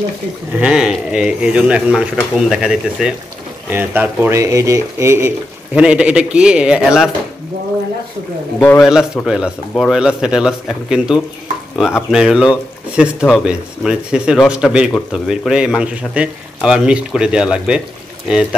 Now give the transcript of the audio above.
হ্যাঁ, এই জন্য এখন মাংসটা কম দেখা যাইতেছে। তারপরে এই যে এখানে এটা এটা কি এলাচ, বড় এলাচ, ছোট এলাচ, বড় এলাচ, ছোট এলাচ, বড় এলাচ, ছোট এলাচ। এখন কিন্তু আপনার হলো সেচতে হবে, মানে ছেঁচে রসটা বের করতে হবে, বের করে এই মাংসের সাথে আবার মিক্সড করে দেওয়া লাগবে।